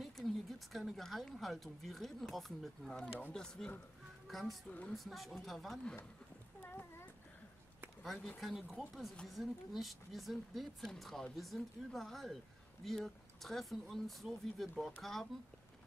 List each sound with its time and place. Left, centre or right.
0.0 s speech: centre
4.6 s speech: centre
4.9 s speech: centre
6.6 s a sound: left
8.0 s speech: centre